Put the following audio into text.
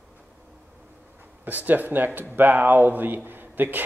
The stiff-necked bow, the